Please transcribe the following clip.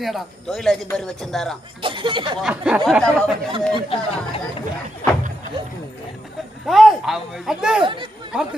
தொழிலதிபர் வச்சிருந்தாராம். டேய், அத்து பார்த்து.